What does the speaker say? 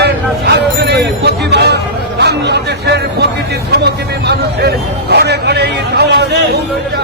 আজকের এই প্রতিবাদ বাংলাদেশের প্রতিটি শ্রমজীবী মানুষের ঘরে ঘরে এই।